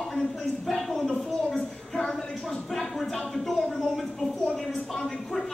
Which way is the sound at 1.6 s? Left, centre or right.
Centre.